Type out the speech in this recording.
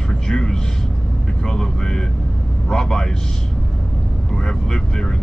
For Jews because of the rabbis who have lived there in